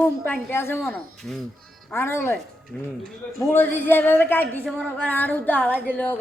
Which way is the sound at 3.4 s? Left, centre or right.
Centre.